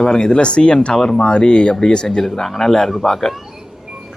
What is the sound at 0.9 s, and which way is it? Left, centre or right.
Speech, centre.